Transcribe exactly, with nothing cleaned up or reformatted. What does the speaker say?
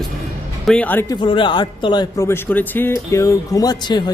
আমি আরেকটি ফ্লোরে আটতলায় প্রবেশ করেছি, কেউ ঘুমাচ্ছে।